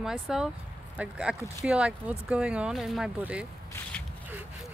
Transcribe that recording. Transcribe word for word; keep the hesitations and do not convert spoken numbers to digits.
Myself. Like I could feel like what's going on in my body.